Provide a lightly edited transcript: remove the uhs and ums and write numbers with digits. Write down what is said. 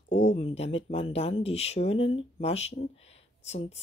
Oben, damit man dann die schönen Maschen zum